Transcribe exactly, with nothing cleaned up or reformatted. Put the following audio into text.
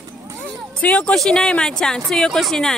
強くしない、まーちゃん。強くしない。